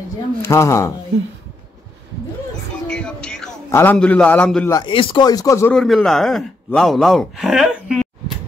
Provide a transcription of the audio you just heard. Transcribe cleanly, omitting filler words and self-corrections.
हाँ हाँ, अल्हम्दुलिल्लाह अल्हम्दुलिल्लाह। इसको जरूर मिलना है। लाओ लाओ।